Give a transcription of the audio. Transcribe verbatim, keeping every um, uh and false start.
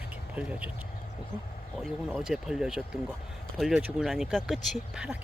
이렇게 벌려줬죠. 요거, 어, 요건 어제 벌려줬던 거. 벌려주고 나니까 끝이 파랗게.